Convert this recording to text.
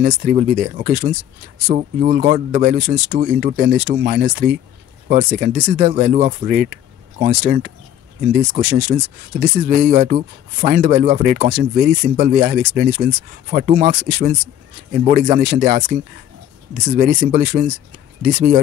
-3 will be there. Okay students, so you will got the value students 2 into 10 raised to minus 3 per second. This is the value of rate constant in this question students. So this is where you have to find the value of rate constant. Very simple way I have explained students. For 2 marks students in board examination they are asking. This is very simple students. This way you have